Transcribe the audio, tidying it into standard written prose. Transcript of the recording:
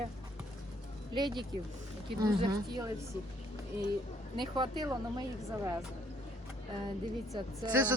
Пледиків, які дуже Мгм. хотіли всі. І не хватило, але ми їх завезли. Дивіться, це, Це ж.